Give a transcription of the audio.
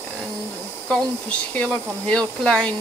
En het kan verschillen van heel klein.